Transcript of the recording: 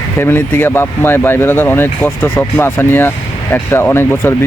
Family থেকে বাপ মায় ভাই বেড়াদার অনেক কষ্ট স্বপ্ন আশা নিয়ে একটা অনেক বছর।